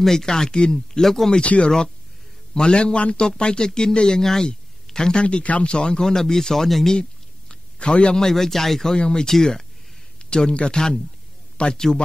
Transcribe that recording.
ไม่กล้ากินแล้วก็ไม่เชื่อหรอก แมลงวันตกไปจะกินได้ยังไงทั้งที่คำสอนของนบีสอนอย่างนี้ เขายังไม่ไว้ใจเขายังไม่เชื่อ จนกระทั่ง ปัจจุบัน